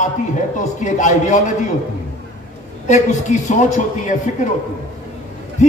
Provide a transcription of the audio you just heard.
आती है तो उसकी एक आइडियोलॉजी होती है, एक उसकी सोच होती है, फिक्र होती है।